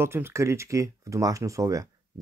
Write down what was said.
Готвим скалички в домашни условия.